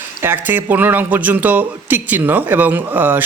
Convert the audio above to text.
1 থেকে 15 নং পর্যন্ত টিক চিহ্ন এবং